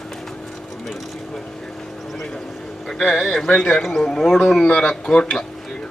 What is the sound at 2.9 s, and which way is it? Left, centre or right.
Speech, centre.